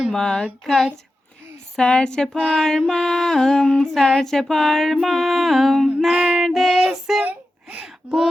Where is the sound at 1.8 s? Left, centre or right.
Centre.